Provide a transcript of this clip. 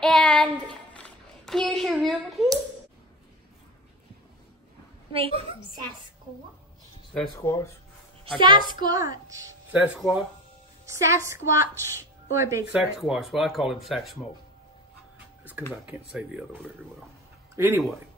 And here's your room key. Sasquatch. Sasquatch? Sasquatch. Sasquatch? Sasquatch or Bigfoot. Sasquatch. Well, I call him Saxmo. That's because I can't say the other one very well. Anyway.